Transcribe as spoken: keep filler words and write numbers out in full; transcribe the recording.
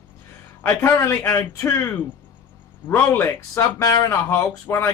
I currently own two Rolex Submariner Hulks, one I